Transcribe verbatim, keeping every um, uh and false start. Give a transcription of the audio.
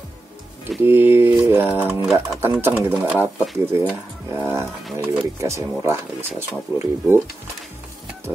Jadi ya nggak kenceng gitu, nggak rapet gitu ya. Ya namanya juga dikasih murah lagi seratus lima puluh ribu.